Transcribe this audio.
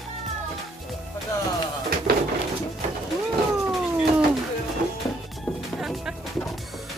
가자.